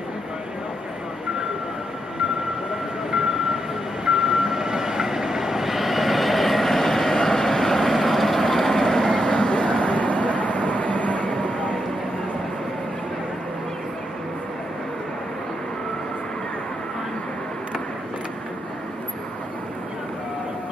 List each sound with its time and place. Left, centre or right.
3.1 s train: centre
9.3 s vehicle: left
9.9 s vehicle: left